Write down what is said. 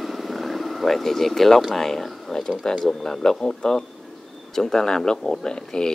Vậy thì cái lốc này là chúng ta dùng làm lốc hút tốt. Chúng ta làm lốc hút đấy thì.